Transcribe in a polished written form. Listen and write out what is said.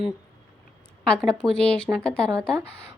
అక్కడ పూజ చేసినాక తర్వాత.